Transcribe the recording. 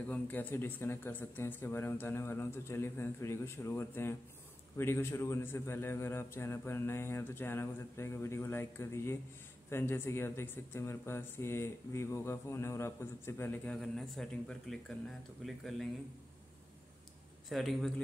को हम कैसे डिस्कनेक्ट कर सकते हैं इसके बारे में बताने वाला हूं। तो चलिए फ्रेंड्स, वीडियो को शुरू करते हैं। वीडियो को शुरू करने से पहले अगर आप चैनल पर नए हैं तो चैनल को सब्सक्राइब कर वीडियो को लाइक कर दीजिए। फ्रेंड्स, जैसे कि आप देख सकते हैं मेरे पास ये वीवो का फ़ोन है और आपको सबसे पहले क्या करना है, सेटिंग पर क्लिक करना है। तो क्लिक कर लेंगे। सेटिंग पर क्लिक।